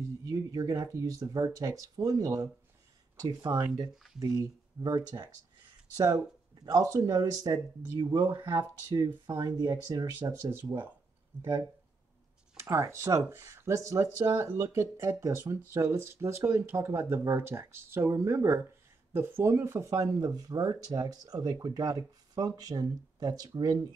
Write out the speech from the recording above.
You're going to have to use the vertex formula to find the vertex. So also notice that you will have to find the x-intercepts as well. Okay. All right. So let's look at this one. So let's go ahead and talk about the vertex. So remember, the formula for finding the vertex of a quadratic function that's written